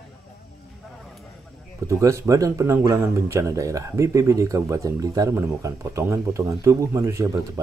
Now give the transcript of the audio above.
Petugas Badan Penanggulangan Bencana Daerah BPBD Kabupaten Blitar menemukan potongan-potongan tubuh manusia bertempat.